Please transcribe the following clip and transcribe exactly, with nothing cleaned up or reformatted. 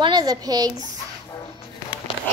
One of the pigs.